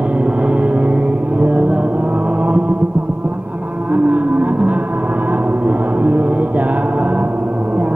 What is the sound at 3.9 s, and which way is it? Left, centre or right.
Vehicle, right.